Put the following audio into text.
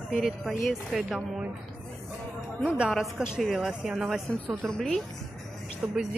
Перед поездкой домой. Ну да, раскошелилась я на 800 рублей, чтобы